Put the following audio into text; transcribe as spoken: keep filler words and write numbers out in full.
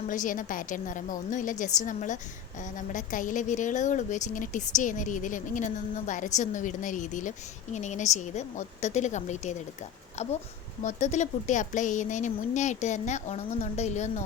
നമ്മൾ ചെയ്യുന്ന പാറ്റേൺ എന്ന് പറയുമ്പോൾ ഒന്നുമില്ല, ജസ്റ്റ് നമ്മൾ നമ്മുടെ കയ്യിലെ വിരലുകൾ ഉപയോഗിച്ച് ഇങ്ങനെ ട്വിസ്റ്റ് ചെയ്യുന്ന രീതിയിലും ഇങ്ങനെ ഒന്നൊന്ന് വരച്ചൊന്ന് വിടുന്ന രീതിയിലും ഇങ്ങനെ ഇങ്ങനെ ചെയ്ത് മൊത്തത്തിൽ കംപ്ലീറ്റ് ചെയ്തെടുക്കുക. അപ്പോൾ മൊത്തത്തിൽ പുട്ടി അപ്ലൈ ചെയ്യുന്നതിന് മുന്നായിട്ട് തന്നെ ഉണങ്ങുന്നുണ്ടോ ഇല്ലയോ എന്ന്.